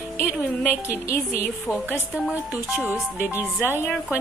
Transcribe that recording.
It will make it easy for customer to choose the desired